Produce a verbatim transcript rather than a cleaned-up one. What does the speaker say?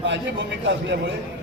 माझी भूमिका असल्यामुळे.